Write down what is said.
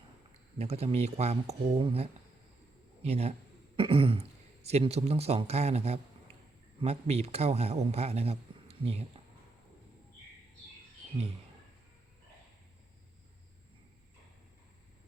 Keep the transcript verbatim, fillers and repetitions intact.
เดี๋ยวก็จะมีความโค้งฮะ นี่นะ เส้นซุ้มทั้งสองข้างนะครับ มักบีบเข้าหาองค์พระนะครับ นี่ครับ นี่